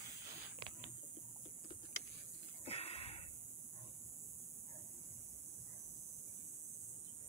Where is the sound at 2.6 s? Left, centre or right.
Left.